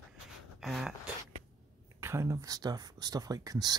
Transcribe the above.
at kind of stuff like